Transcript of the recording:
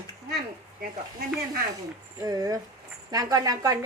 งานหยังก็งานเฮียนห้าพุ่น เออ นั่งก่อนนั่งก่อน